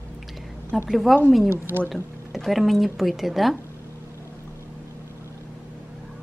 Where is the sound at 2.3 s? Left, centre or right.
Centre.